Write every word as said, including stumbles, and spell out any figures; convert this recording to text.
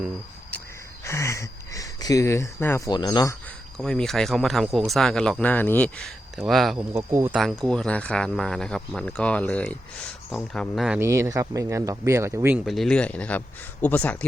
คือหน้าฝนนะเนาะก็ไม่มีใครเข้ามาทำโครงสร้างกันหรอกหน้านี้ แต่ว่าผมก็กู้ตังกู้ธนาคารมานะครับ มันก็เลย ต้องทำหน้านี้นะครับ ไม่งั้นดอกเบี้ยก็จะวิ่งไปเรื่อยๆนะครับ อุปสรรคที่